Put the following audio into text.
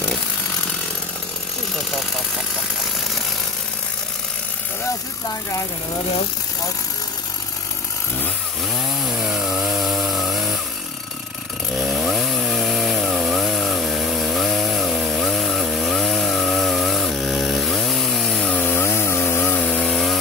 Da wäre es nicht lang gegangen, da wäre ich ausgeflogen.